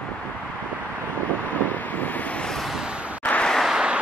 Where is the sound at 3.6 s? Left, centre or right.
Centre.